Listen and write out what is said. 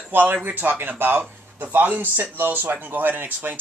Quality we're talking about. The volume set low so I can go ahead and explain.